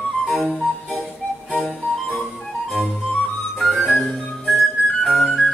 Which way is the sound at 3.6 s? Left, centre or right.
Centre.